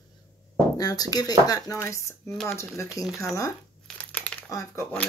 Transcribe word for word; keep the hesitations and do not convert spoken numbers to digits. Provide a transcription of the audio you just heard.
Now to give it that nice mud looking colour, I've got one